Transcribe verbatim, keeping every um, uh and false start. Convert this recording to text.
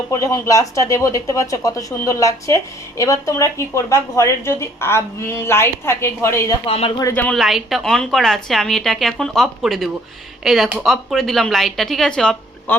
ওপর যখন গ্লাসটা দেবো, দেখতে পাচ্ছ কত সুন্দর লাগছে। এবার তোমরা কি করবা, ঘরের যদি লাইট থাকে ঘরে, এই দেখো আমার ঘরে যেমন লাইটটা অন করা আছে, আমি এটাকে এখন অফ করে দেবো। এই দেখো অফ করে দিলাম লাইটটা, ঠিক আছে? অফ। অফ।